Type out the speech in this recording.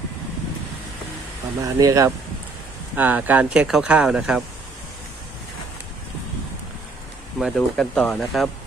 ประมาณนี้ครับ การเช็คคร่าวๆนะครับ มาดูกันต่อนะครับ